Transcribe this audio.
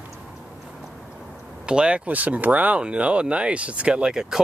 Black with some brown. Oh, nice. It's got like a